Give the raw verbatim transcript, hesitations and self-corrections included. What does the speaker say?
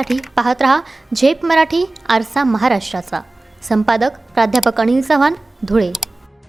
पाहत रहा झेप मराठी, आरसा महाराष्ट्राचा. संपादक प्राध्यापक अनिल चव्हाण, धुळे.